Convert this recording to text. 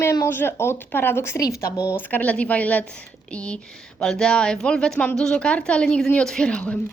Może od Paradox Rifta, bo Scarlet i Violet i Paldea Evolved mam dużo kart, ale nigdy nie otwierałem.